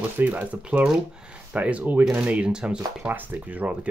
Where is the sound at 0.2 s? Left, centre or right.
Right.